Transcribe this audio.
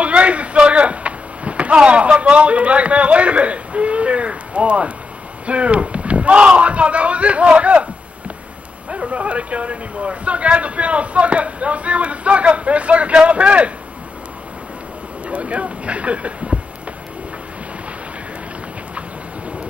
Was racist, sucker! Oh. There's something wrong with the black man. Wait a minute! Here. 1, 2. Oh, I thought that was it, sucker! I don't know how to count anymore. Sucker has a pin on sucker, and I'm sitting with the sucker, and the sucker count a pin! What count?